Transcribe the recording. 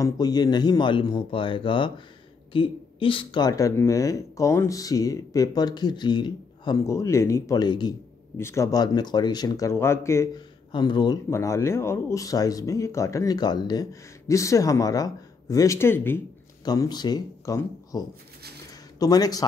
हमको ये नहीं मालूम हो पाएगा कि इस कार्टन में कौन सी पेपर की रील हमको लेनी पड़ेगी, जिसका बाद में कॉरेशन करवा के हम रोल बना लें और उस साइज़ में ये कार्टन निकाल दें, जिससे हमारा वेस्टेज भी कम से कम हो। तो मैंने एक